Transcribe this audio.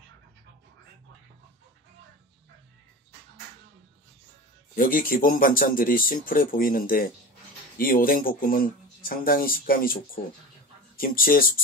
여기 기본 반찬들이 심플해 보이는데 이 오뎅 볶음은 상당히 식감이 좋고 김치에.